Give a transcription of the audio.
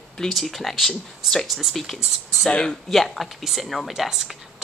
Bluetooth connection straight to the speakers. So yeah, I could be sitting on my desk.